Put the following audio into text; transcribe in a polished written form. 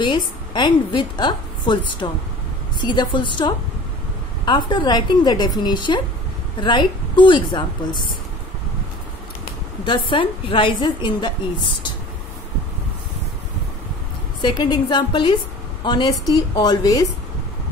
Always end with a full stop. See the full stop? After writing the definition, write two examples. The sun rises in the east. Second example is honesty always.